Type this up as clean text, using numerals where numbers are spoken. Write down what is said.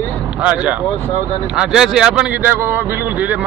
अच्छा। बहुत सावधानी से। हाँ, जैसे अपन की देखो, वो बिल्कुल धीरे।